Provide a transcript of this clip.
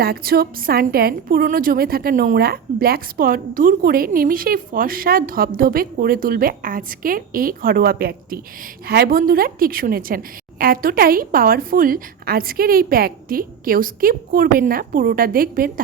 দাগছোপ, suntan, পুরনো জমে থাকা নোংরা, ব্ল্যাক স্পট দূর করে নিমিষেই ফর্সা ধবধবে করে তুলবে আজকের এই ঘরোয়া প্যাকটি। হ্যাঁ বন্ধুরা, ঠিক শুনেছেন, এতটাই পাওয়ারফুল আজকের এই প্যাকটি, কেউ স্কিপ করবেন না, পুরোটা দেখবেন।